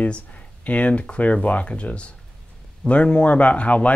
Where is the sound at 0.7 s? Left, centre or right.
Left.